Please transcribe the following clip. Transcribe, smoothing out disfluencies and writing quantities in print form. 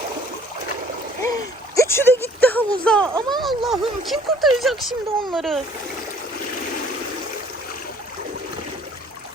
Üçü de gitti havuza. Aman Allah'ım, kim kurtaracak şimdi onları?